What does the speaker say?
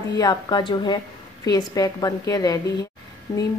ये आपका जो है फेस पैक बन के रेडी है। नींबू।